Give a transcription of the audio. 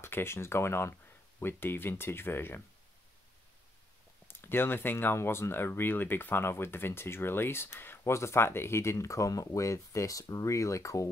Applications going on with the vintage version. The only thing I wasn't a really big fan of with the vintage release was the fact that he didn't come with this really cool